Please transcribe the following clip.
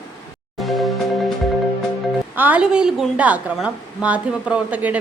ആലുവയിൽ ഗുണ്ട ആക്രമണം. മാധ്യമപ്രവർത്തകയുടെ